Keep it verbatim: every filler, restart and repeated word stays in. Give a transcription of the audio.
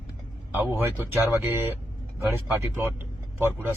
આવવું હોય તો ચાર વાગે ગણેશ પાર્ટી પ્લોટ, ફોરકુડા.